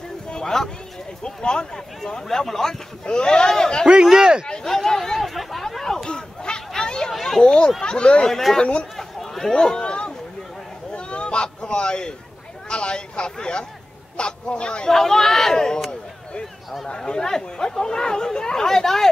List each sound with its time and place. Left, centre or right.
0.3 s a sound: centre
1.2 s speech: left
2.2 s speech: centre
3.1 s speech: left
3.8 s speech: centre
4.6 s speech: centre
5.3 s chatter: centre
6.0 s a sound: left
7.8 s speech: left
8.3 s speech: centre
8.9 s a sound: centre
12.6 s a man's voice: left
14.9 s speech: centre
16.8 s speech: left